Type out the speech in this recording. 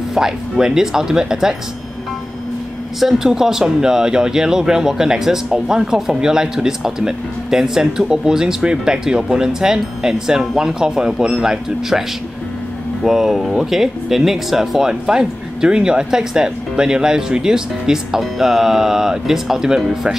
5. When this ultimate attacks, send 2 cores from your yellow Granwalker Nexus or 1 core from your life to this ultimate. Then send 2 opposing spirit back to your opponent's hand and send 1 core from your opponent's life to trash. Whoa, okay. The next 4 and 5. During your attack step, when your life is reduced, this ultimate refresh.